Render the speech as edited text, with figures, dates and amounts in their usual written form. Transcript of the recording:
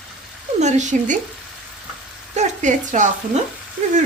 Bunları şimdi dört bir etrafını mühür.